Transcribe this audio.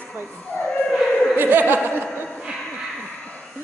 Quite impactful. Yeah.